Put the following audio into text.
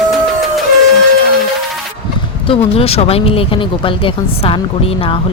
তো বন্ধুরা সবাই মিলে এখানে গোপালকে এখন স্নান করিয়ে না হলো।